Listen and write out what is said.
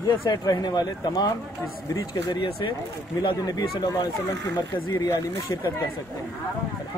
ये साइड रहने वाले तमाम इस ब्रिज के ज़रिए से मिलादुन नबी सल्लल्लाहु अलैहि वसल्लम की मरकज़ी रैली में शिरकत कर सकते हैं।